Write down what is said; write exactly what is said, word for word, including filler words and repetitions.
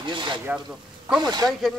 Javier Gallardo. ¿Cómo está, ingeniero?